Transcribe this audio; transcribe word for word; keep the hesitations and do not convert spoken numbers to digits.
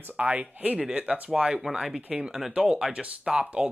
I hated it. That's why when I became an adult, I just stopped all.